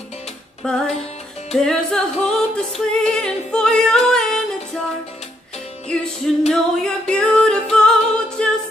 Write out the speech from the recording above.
But there's a hope that's waiting for you in the dark. You should know you're beautiful just.